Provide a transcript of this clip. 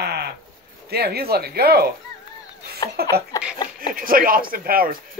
Damn, he's letting it go. Fuck. It's like Austin Powers.